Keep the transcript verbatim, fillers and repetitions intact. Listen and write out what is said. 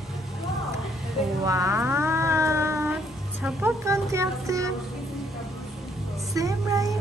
Ua, ça po bën ti aty? Zemra.